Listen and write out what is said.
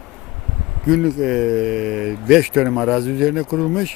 Günlük 5 dönüm arazi üzerine kurulmuş.